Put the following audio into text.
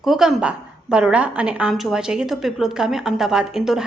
ઘોઘંબા, બરોડા અને આમ જોવા જઈએ તો પીપલોદ ગામે અમદાવાદ ઇન્દોર.